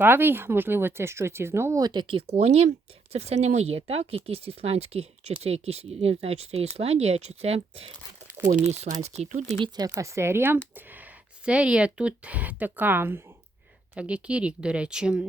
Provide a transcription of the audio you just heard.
Можливо, це щось із нового, такі коні. Це все не моє, так? Якісь ісландські, чи це якісь, не знаю, чи це Ісландія, чи це коні ісландські. Тут дивіться, яка серія. Серія тут така, так, який рік, до речі?